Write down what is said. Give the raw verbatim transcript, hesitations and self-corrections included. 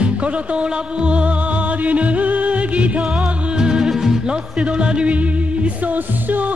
Quand j'entends la voix d'une guitare lancer dans la nuit son chant.